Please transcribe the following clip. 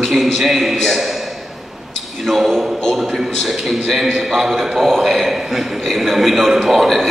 King James. Yes. You know, older people said King James is the Bible that Paul had. Amen. We know that Paul didn't.